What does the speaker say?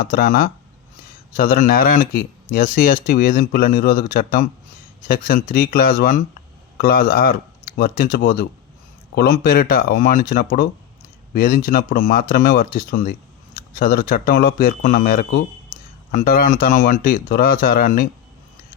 మాత్రాన సదరు నేరానికి ఎస్సీ ఎస్టీ వేధింపుల నిరోధక చట్టం section 3 clause 1 clause R వర్తించబోదు. కులం పేరిట అవమానించినప్పుడు, వేధించినప్పుడు మాత్రమే వర్తిస్తుంది. సదరు చట్టంలో పేర్కొన్న మేరకు అంటరానితనం వంటి దురాచారాన్ని.